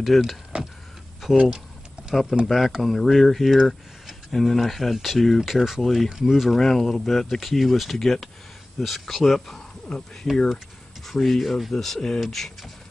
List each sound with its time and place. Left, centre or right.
0.1 s speech: centre
0.5 s vehicle: right
1.3 s speech: right
2.0 s a sound: centre
2.4 s speech: centre